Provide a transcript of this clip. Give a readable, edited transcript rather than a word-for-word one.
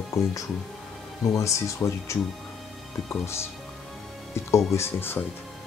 Going through. No one sees what you do because it's always inside.